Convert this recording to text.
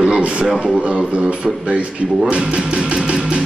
A little sample of the foot bass keyboard.